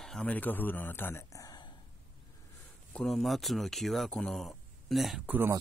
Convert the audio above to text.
アメリカフウロの種。この松の木はこのね、黒松。